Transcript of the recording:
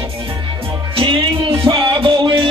King Fargo will.